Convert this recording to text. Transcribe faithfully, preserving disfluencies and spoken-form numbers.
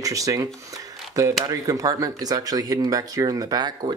Interesting. The battery compartment is actually hidden back here in the back, which